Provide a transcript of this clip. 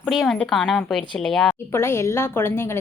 அப்படியே வந்து காணாமல் போயிடுச்சு இல்லையா? இப்போல்லாம் எல்லா குழந்தைங்களுக்கும்.